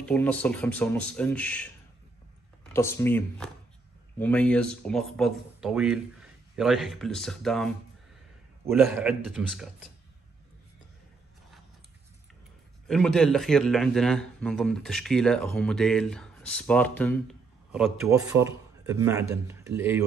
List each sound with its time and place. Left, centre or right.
0.0 s a man's voice: centre
2.7 s a man's voice: centre
12.8 s a man's voice: centre
18.0 s a man's voice: centre